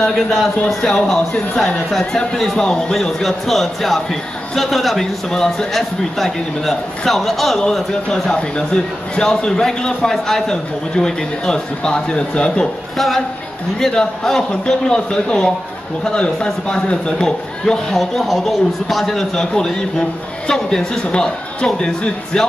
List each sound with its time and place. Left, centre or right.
0.0 s a man's voice: centre
8.1 s a man's voice: centre
12.9 s a man's voice: centre
17.9 s a man's voice: centre